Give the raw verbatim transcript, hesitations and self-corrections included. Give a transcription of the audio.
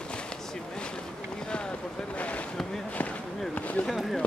Σημαίες, επειδή είδα κορδέλα αστυνομία. Σημεία, σημεία.